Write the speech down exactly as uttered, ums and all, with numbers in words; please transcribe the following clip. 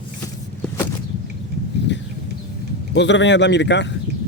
Pozdrowienia dla Mirka.